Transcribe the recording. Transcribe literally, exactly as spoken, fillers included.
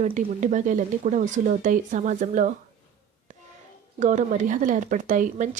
మొండి బకాయిలన్నీ కూడా వసూలవుతాయి. సమాజంలో గౌరవ మర్యాదలు ఏర్పడతాయి. మంచి.